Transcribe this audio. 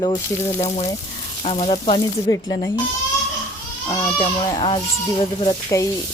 उशीर झाल्यामुळे आम्हाला पाणीच भेटलं नाही. त्यामुळे आज दिवसभरात काही.